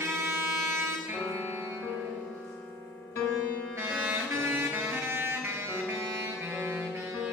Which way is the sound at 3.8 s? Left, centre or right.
Right.